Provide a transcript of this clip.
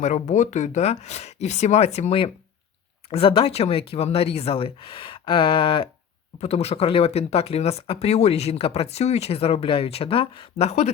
Роботою, да, і всіма цими задачами, які вам нарізали. Тому що королева Пентаклів у нас апріорі жінка працююча і заробляюча, да, знаходить.